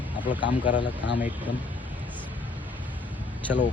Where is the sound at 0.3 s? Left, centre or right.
Centre.